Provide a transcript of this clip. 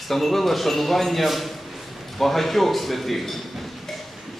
Становила шанування багатьох святих.